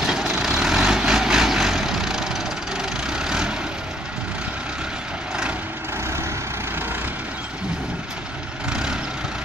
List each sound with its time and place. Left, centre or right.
0.0 s vehicle: centre
8.6 s vehicle: centre